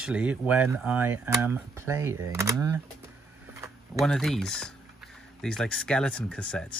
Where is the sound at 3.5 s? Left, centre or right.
Centre.